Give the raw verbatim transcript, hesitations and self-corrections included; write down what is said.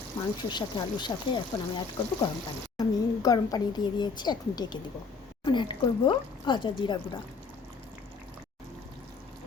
মাংসের সাথে আলুর সাথে। এখন আমি অ্যাড করবো গরম পানি। আমি গরম পানি দিয়ে দিয়েছি, এখন ডেকে দিব। এখন অ্যাড করব ভাজা জিরা গুঁড়া।